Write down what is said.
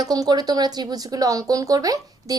এরকম করে তোমরা ত্রিভুজগুলো অঙ্কন করবে। দিয়ে।